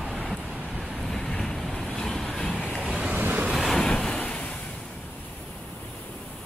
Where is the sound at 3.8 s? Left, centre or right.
Centre.